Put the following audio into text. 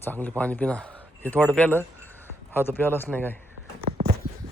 चांगले पाणी पिना. हे थोडं प्यालं, हा तर प्यालाच नाही काय.